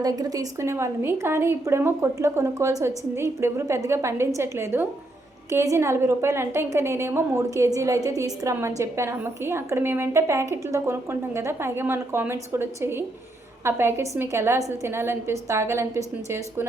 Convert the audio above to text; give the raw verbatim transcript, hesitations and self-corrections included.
దగ్గర తీసుకునే వాళ్ళమి. కానీ ఇప్పుడేమో కొట్లో కొనుక్కోవాల్సి వచ్చింది. ఇప్పుడు ఎవరు పెద్దగా పండించట్లేదు. కేజీ నలభై రూపాయలు అంటే ఇంకా నేనేమో మూడు కేజీలు అయితే తీసుకురమ్మని చెప్పాను అమ్మకి. అక్కడ మేమంటే ప్యాకెట్లతో కొనుక్కుంటాం కదా, పైగా మన కామెంట్స్ కూడా వచ్చాయి, ఆ ప్యాకెట్స్ మీకు ఎలా అసలు తినాలనిపిస్తుంది, తాగాలనిపిస్తుంది చేసుకుని.